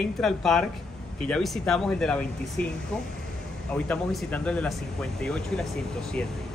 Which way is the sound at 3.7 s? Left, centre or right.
Centre.